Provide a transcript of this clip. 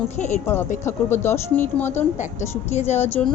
মুখে। এরপর অপেক্ষা করব 10 মিনিট মতন প্যাকটা শুকিয়ে যাওয়ার জন্য।